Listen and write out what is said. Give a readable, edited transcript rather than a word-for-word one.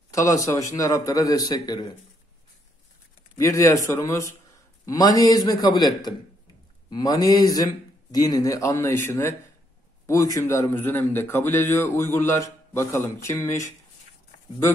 Talas Savaşı'nda Araplara destek veriyor. Bir diğer sorumuz, Maniheizmi kabul ettim. Maniheizm dinini, anlayışını bu hükümdarımız döneminde kabul ediyor Uygurlar. Bakalım kimmiş?